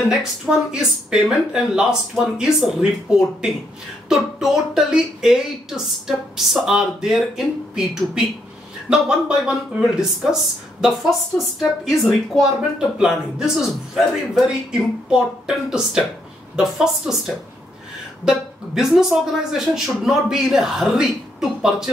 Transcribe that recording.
The next one is payment and last one is reporting. So totally 8 steps are there in P2P. Now one by one we will discuss. The first step is requirement planning. This is very, very important step. The first step. The business organization should not be in a hurry to purchase.